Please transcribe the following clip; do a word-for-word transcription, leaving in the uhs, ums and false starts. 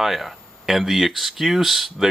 And the excuse they